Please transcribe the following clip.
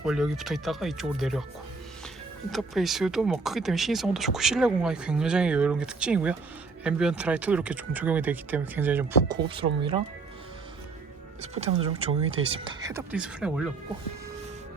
원래 여기 붙어 있다가 이쪽으로 내려왔고, 인터페이스도 뭐 크기 때문에 시인성도 좋고 실내 공간이 굉장히 여유로운 게 특징이고요. Ambient light도 이렇게 좀 적용이 되기 때문에 굉장히 좀 고급스러움이랑 스포티함도 좀 적용이 되어 있습니다. Head-up display 원래 없고.